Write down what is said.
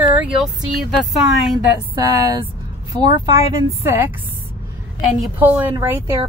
Here you'll see the sign that says 4, 5, and 6, and you pull in right there.